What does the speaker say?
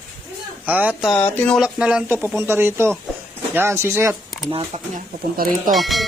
At tinulak na lang to papunta rito. Yan, si Seth. Hinatak niya papunta rito.